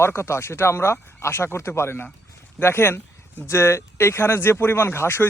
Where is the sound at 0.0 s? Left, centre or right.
Left.